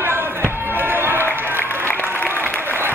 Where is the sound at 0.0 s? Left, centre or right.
Right.